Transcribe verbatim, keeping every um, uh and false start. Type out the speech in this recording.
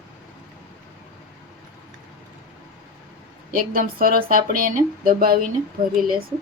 એકદમ સરસ આપણે એને દબાવીને ભરી લેશું.